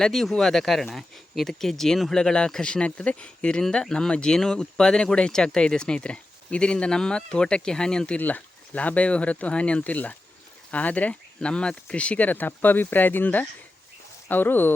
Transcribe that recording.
ಹಳದಿ ಹೂವಾದ ಕಾರಣ ಇದಕ್ಕೆ ಜೇನು ಹುಳಗಳ ಆಕರ್ಷಣೆ ಆಗ್ತದೆ. ಇದರಿಂದ ನಮ್ಮ ಜೇನು ಉತ್ಪಾದನೆ ಕೂಡ ಹೆಚ್ಚಾಗ್ತಾ ಇದೆ ಸ್ನೇಹಿತರೆ. ಇದರಿಂದ ನಮ್ಮ ತೋಟಕ್ಕೆ ಹಾನಿ ಅಂತೂ ಇಲ್ಲ, ಲಾಭವೇ ಹೊರತು ಹಾನಿ ಅಂತೂ ಇಲ್ಲ. ಆದರೆ ನಮ್ಮ ಕೃಷಿಕರ ತಪ್ಪಭಿಪ್ರಾಯದಿಂದ ಅವರು.